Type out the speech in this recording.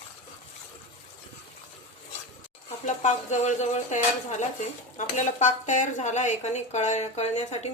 आपला पाक जवळजवळ तयार झालाच आहे. आपल्याला पाक तयार झाला आहे का नाही कळण्यासाठी.